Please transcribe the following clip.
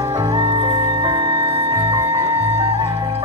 (no speech)